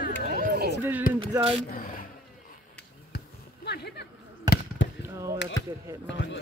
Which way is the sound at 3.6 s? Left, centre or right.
Left.